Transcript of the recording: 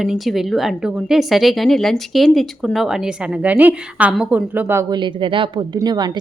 నుంచి వెళ్ళు అంటూ ఉంటే, సరే కానీ లంచ్కి ఏం తెచ్చుకున్నావు అనేసి అనగానే, ఆ అమ్మకు ఒంట్లో బాగోలేదు కదా, పొద్దున్నే వంట.